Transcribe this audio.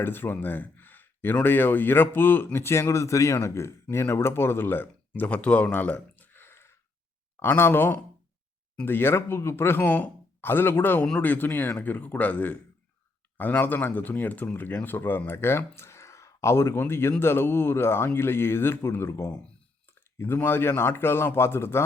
எடுத்துகிட்டு வந்தேன். என்னுடைய இறப்பு நிச்சயங்கிறது தெரியும் எனக்கு, நீ என்னை விட போகிறதில்ல இந்த ஃபத்வாவினால். ஆனாலும் இந்த இறப்புக்கு பிறகும் அதில் கூட உன்னுடைய துணி எனக்கு இருக்கக்கூடாது, அதனால தான் நான் இந்த துணியை எடுத்துகிட்டு வந்துருக்கேன்னு சொல்கிறாருனாக்க அவருக்கு வந்து எந்த அளவு ஒரு ஆங்கிலேய எதிர்ப்பு இருந்திருக்கும். இது மாதிரியான ஆட்களெல்லாம் பார்த்துட்டு தான்.